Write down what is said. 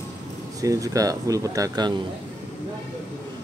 Sini juga full pedagang.